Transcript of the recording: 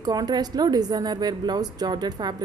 కాంట్రాస్ట్లో designer wear blouse georgette fabric.